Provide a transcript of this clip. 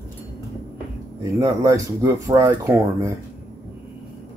Ain't nothing like some good fried corn, man.